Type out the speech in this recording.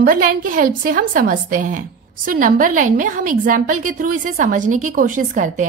Number line की help से हम समझते हैं। सो नंबर लाइन में हम एग्जाम्पल के थ्रू इसे समझने की कोशिश करते हैं।